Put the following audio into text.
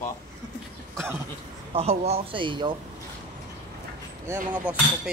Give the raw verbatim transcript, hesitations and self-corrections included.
Awa ko sa iyo. Ayan mga boss.